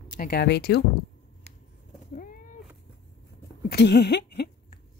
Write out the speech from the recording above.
Agave too.